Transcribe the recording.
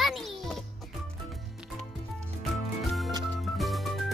Bunny.